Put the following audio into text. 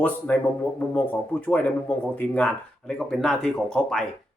ชในมุมมองของผู้ช่วยในมุมมองของทีมงาน อันนี้ก็เป็นหน้าที่ของเขาไป